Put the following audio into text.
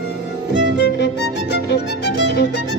(no speech)